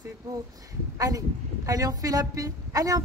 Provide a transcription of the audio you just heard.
C'est beau. Allez, allez, on fait la paix. Allez, on